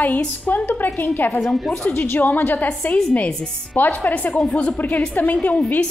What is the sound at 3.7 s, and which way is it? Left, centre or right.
Speech, left.